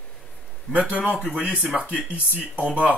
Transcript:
Maintenant que vous voyez, c'est marqué ici en bas.